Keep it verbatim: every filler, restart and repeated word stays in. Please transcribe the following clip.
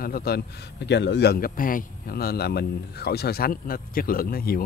Nó tên nó trên lưỡi gần gấp hai, nên là mình khỏi so sánh, nó chất lượng nó nhiều.